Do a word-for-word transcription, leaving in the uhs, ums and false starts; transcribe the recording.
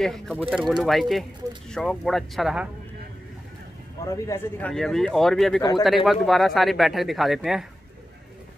कबूतर गोलू भाई के शौक बड़ा अच्छा रहा। और अभी वैसे दिखा ये अभी और भी अभी कबूतर एक बार दोबारा सारी बैठक दिखा देते हैं।